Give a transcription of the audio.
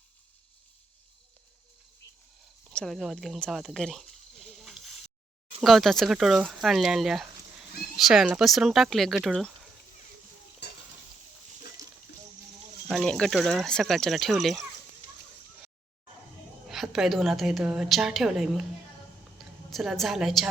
चला, गवत घेऊन जाऊ आता घरी. गवताचं गटोडं आणल्या आणल्या शेळ्यांना पसरून टाकले गटोडं आणि गटोडं सकाळच्याला ठेवले. हातपाय धुवून आता इथं चहा ठेवलाय मी. चला, झालाय चहा.